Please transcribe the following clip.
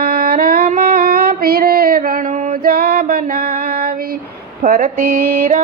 રામા પીરે રણુજા બનાવી. ફરતી.